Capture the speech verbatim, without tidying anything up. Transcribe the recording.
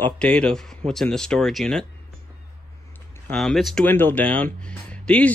Update of what's in the storage unit. Um, it's dwindled down. These